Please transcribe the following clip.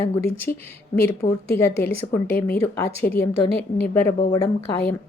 గురించి మీరు పూర్తిగా తెలుసుకుంటే మీరు ఆశ్చర్యంతోనే నివ్వెరబోవడం ఖాయం.